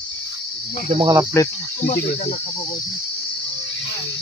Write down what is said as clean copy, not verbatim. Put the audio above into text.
Etu moikhan la plate duty kuri ase.